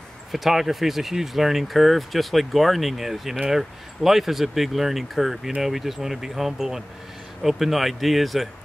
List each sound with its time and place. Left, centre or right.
0.3 s speech: centre